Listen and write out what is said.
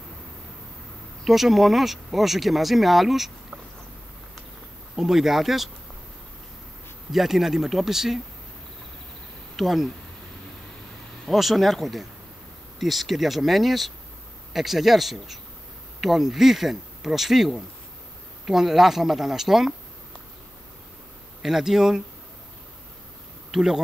Τόσο μόνος όσο και μαζί με άλλους ομοϊδεάτες για την αντιμετώπιση των όσων έρχονται της σχεδιαζομένης εξεγέρσεως, των δίθεν προσφύγων, των λάθρομεταναστών εναντίον του λεγόμενου.